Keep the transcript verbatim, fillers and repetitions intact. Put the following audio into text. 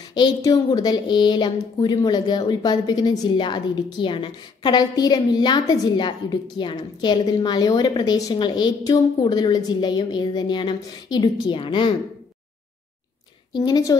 ഏറ്റവും കൂടുതൽ ഏലം, കുരുമുളക് ഉൽപ്പാദിപ്പിക്കുന്ന ജില്ല അത് ഇടുക്കിയാണ്. കടൽ തീരമില്ലാത്ത ജില്ല ഇടുക്കിയാണ്. കേരളത്തിൽ മലയോര പ്രദേശങ്ങൾ ഏറ്റവും കൂടുതലുള്ള ജില്ലയും ഏത് തന്നെയാണ്? ഇടുക്കിയാണ്. ഇങ്ങനെ.